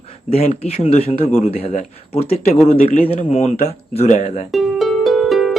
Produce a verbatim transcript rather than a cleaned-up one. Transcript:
দেখেন কি সুন্দর সুন্দর গরু দেখা যায়, প্রত্যেকটা গরু দেখলেই যেন মনটা জুড়াইয়া যায়।